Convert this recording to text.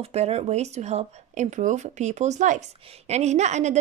Of better ways to help improve people's lives. يعني هنا أنا.